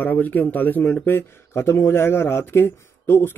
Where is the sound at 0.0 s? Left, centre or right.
Left.